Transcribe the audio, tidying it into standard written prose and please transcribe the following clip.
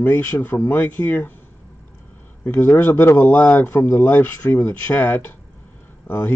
From Mike here, because there is a bit of a lag from the live stream in the chat. He